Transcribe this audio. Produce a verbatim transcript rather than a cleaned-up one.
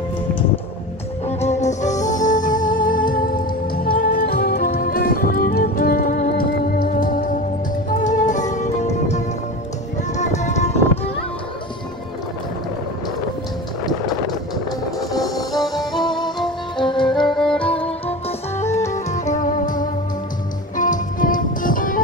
(no speech)